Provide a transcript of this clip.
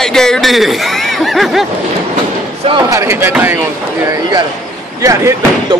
Game did. Show 'em how to hit that thing on. Yeah, you gotta hit the